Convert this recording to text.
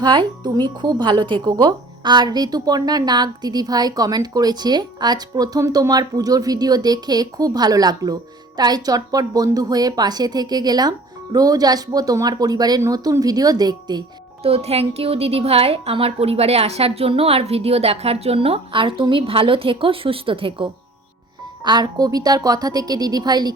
ভাই, তুমি খুব ভালো থেকো গো। আর ঋতুপর্ণা নাগ দিদিভাই কমেন্ট করেছে, আজ প্রথম তোমার পুজোর ভিডিও দেখে খুব ভালো লাগলো, তাই চটপট বন্ধু হয়ে পাশে থেকে গেলাম। রোজ আসবো তোমার পরিবারের নতুন ভিডিও দেখতে। তো thank you দিদিভাই আমার পরিবারে আসার জন্য আর ভিডিও দেখার জন্য। আর তুমি ভালো থেকো, সুস্থ থেকো। আর কবিতার কথা থেকে দিদিভাই।